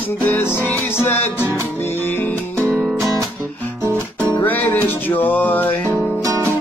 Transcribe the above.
This he said to me, the greatest joy.